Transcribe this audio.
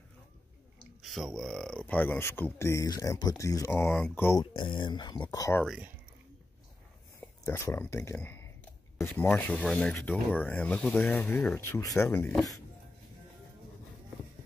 So we're probably gonna scoop these and put these on Goat and Makari. That's what I'm thinking. This Marshall's right next door, and look what they have here, 270s.